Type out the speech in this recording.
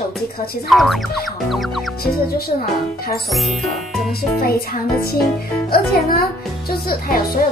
手机壳其实它有什么好呢？其实就是呢，它的手机壳真的是非常的轻，而且呢，就是它有所有。